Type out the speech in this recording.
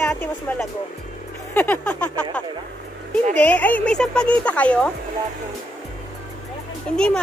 Ate, mas malago. Hindi. Ay, may sampagita kayo? Wala po. Hindi.